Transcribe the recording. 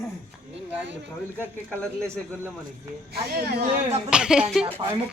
ఏం కాదు, ప్రవళికకి కలర్లు వేసే గుళ్ళ మనకి.